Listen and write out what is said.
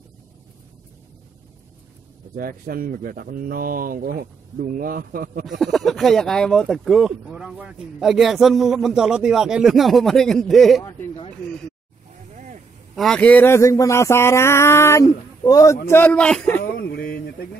Jackson gletak kena kok lunga. Kayak mau Teguh. Orang gua sing Lagi action mencolot iwake lu ngapa maring endi? Akhirnya sing penasaran. Ucul, Pak. Alon gue nyetek.